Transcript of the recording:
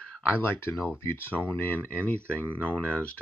I'd like to know if you'd sewn in anything known as